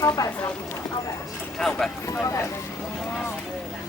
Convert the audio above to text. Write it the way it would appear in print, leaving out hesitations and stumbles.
เข้าแบบ เข้ากัน